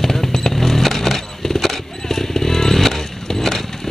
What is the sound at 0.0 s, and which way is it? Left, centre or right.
Vehicle, centre.